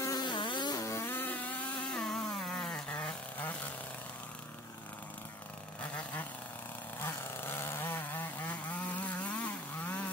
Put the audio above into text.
(no speech)